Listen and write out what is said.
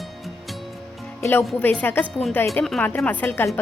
ఇలా ఉప్పు వేసాక స్పూన్తో అయితే మాత్రం అస్సలు.